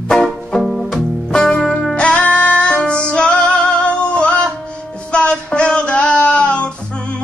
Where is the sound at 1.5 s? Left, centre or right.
Centre.